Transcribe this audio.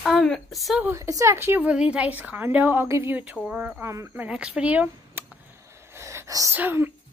So it's actually a really nice condo. I'll give you a tour my next video. So.